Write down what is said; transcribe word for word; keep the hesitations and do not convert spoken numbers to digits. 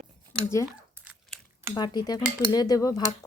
এই যে বাটিতে এখন তুলে দেবো ভাগ।